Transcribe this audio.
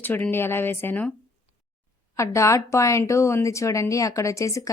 చూడండి ఎలా వేసాను. ఆ డాట్ పాయింట్ ఉంది చూడండి, అక్కడ వచ్చేసి.